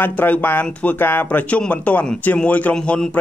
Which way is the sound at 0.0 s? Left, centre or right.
Left.